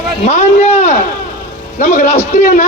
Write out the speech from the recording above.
ಮಾನ್ಯ ನಮಗೆ ರಾಷ್ಟ್ರೀಯ.